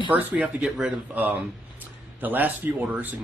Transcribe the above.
First, we have to get rid of the last few orders.